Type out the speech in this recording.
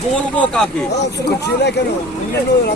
বলবো কাকে?